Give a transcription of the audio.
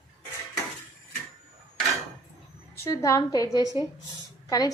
చూద్దాం టేస్ట్ చేసి. కానీ.